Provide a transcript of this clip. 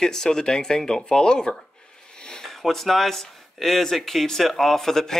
it so the dang thing don't fall over. What's nice is it keeps it off of the